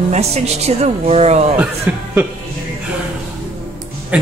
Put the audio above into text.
Message to the world.